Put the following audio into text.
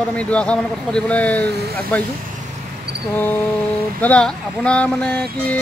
আমি দুআষাৰ মানে কথা পাতিবলৈ আগবাঢ়িছোঁ। তো দাদা, আপোনাৰ মানে কি?